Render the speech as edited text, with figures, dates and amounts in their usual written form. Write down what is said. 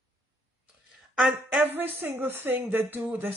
And every single thing they do, they